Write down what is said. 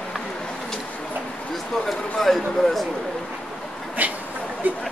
Листок отрывай и выбирай свой.